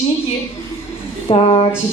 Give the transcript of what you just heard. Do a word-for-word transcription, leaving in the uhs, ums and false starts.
Ученики. Так, сейчас.